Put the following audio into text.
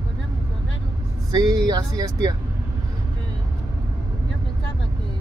Podemos arreglo. Sí, así es, tía. Porque yo pensaba que.